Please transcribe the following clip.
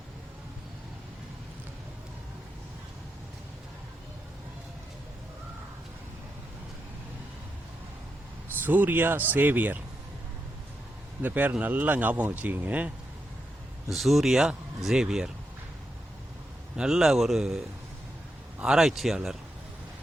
Surya Xavier, இந்த பேர் நல்லா ஞாபகம் வச்சுக்கிங்க. சூர்யா சேவியர் நல்ல ஒரு ஆராய்ச்சியாளர்.